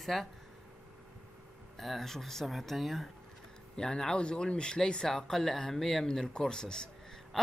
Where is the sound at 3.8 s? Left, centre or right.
Centre.